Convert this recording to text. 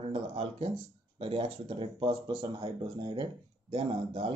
Into the alkanes by reaction with the red phosphorus and hydrogen iodide. Then the